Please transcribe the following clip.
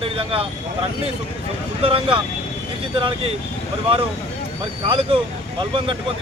విధంగా మరి అన్ని సుందరంగా తీర్చిదిద్దడానికి మరి వారు మరి కాలుకు బల్బం కట్టుకొని.